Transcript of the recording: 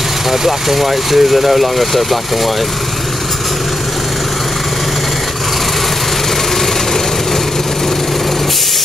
My black and white shoes are no longer so black and white.